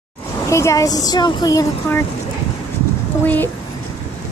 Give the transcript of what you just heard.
Hey guys, it's your Uncle Unicorn. We.